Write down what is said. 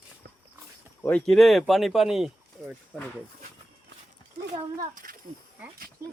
ওই কিরে, পানি পানি, ওই পানি খাই।